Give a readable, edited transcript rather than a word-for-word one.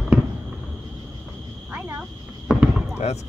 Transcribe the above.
I know. That's